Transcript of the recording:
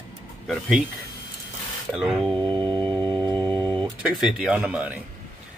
Got a peek. Hello. 250 on the money.